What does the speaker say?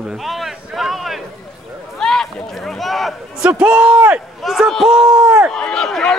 Man. Yeah, Jonah. Support! Support!